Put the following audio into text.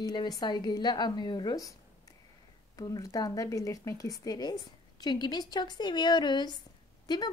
Ve saygıyla anıyoruz. Buradan da belirtmek isteriz. Çünkü biz çok seviyoruz. Değil mi?